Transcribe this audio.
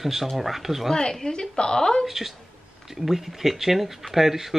Style wrap as well. Wait, who's it by? It's just Wicked Kitchen. It's prepared exclusively.